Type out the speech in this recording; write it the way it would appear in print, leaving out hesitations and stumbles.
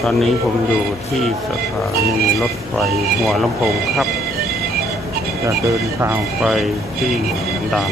ตอนนี้ผมอยู่ที่สถานีรถไฟหัวลำโพงครับ จะเดินทางไปที่ด่าน